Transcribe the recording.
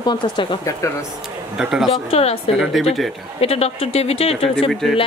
50 টাকা। ডক্টর রাসেল, এটা ডক্টর ডেভিডের, এটা হচ্ছে।